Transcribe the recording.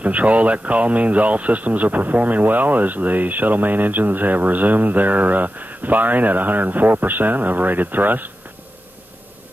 Control, that call means all systems are performing well as the shuttle main engines have resumed their firing at 104% of rated thrust.